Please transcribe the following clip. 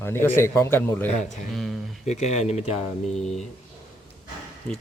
อันนี้ก็เสกพร้อมกันหมดเลย ใช่ เบี้ยแก้นี่มันจะมี